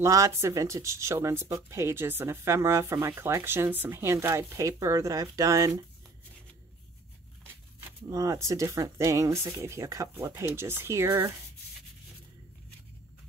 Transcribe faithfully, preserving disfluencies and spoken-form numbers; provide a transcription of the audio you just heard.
Lots of vintage children's book pages and ephemera from my collection, some hand-dyed paper that I've done. Lots of different things. I gave you a couple of pages here.